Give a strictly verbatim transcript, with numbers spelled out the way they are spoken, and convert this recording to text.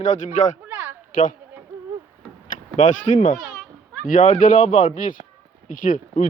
Minacığım gel. Gel. Başlayayım mı? Yerde lav var. Bir, iki, üç.